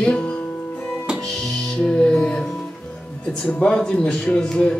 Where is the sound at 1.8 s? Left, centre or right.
Centre.